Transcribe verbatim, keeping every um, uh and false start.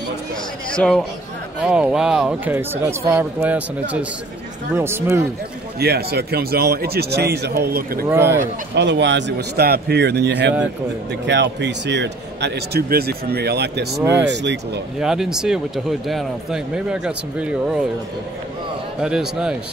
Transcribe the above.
So, oh wow, okay, so that's fiberglass and it's just real smooth. Yeah, so it comes all, it just Yeah. changed the whole look of the Right. car. Otherwise, it would stop here, and then you have the, Exactly. the, the cowl piece here. It's, it's too busy for me. I like that smooth, Right. sleek look. Yeah, I didn't see it with the hood down, I don't think. Maybe I got some video earlier, but that is nice.